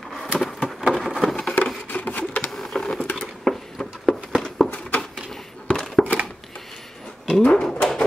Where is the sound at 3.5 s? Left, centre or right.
Centre.